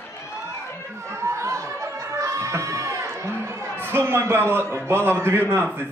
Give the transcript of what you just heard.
Сумма баллов 12.